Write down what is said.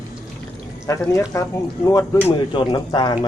แล้วทีนี้ครับนวดด้วยมือจนน้ำตาล